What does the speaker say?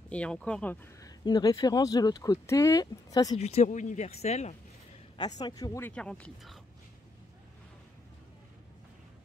Et il y a encore une référence de l'autre côté. Ça, c'est du terreau universel à 5 € les 40 litres.